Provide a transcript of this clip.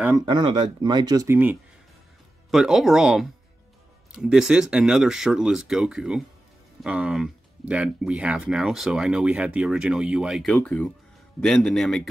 I don't know, that might just be me. But overall, this is another shirtless Goku that we have now. So I know we had the original UI Goku, then the Namek.